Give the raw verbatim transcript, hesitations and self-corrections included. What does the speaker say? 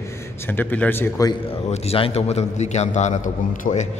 ꯁꯦꯟꯇꯔ ꯄꯤꯂꯔꯁꯤ ꯑꯩꯈꯣꯏ ꯗꯤꯖꯥꯏꯟ ꯇꯧꯕ ꯃꯇꯝꯗꯗꯤ ꯒ꯭ꯌꯥꯟ ꯇꯥꯅ ꯇꯧꯐꯝ ꯊꯣꯛꯑꯦ꯫